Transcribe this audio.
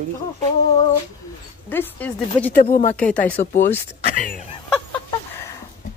Oh, this is the vegetable market, I suppose.